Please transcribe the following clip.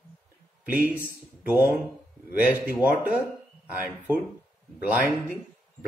Please don't waste the water and food blindly.